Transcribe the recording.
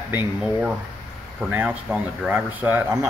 Being more pronounced on the driver's side. I'm not